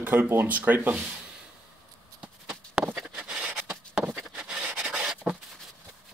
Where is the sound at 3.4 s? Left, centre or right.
Right.